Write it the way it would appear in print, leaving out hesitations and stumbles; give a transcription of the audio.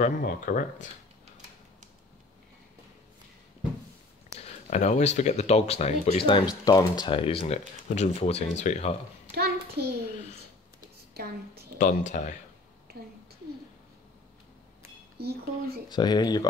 Grandma, correct. And I always forget the dog's name, but his name's Dante, isn't it? 114, sweetheart. Dante. It's Dante. Dante. Dante. He calls it. So here you've got